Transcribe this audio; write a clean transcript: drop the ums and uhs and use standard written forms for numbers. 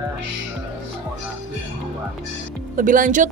Sekolah kejuruan. Lebih lanjut,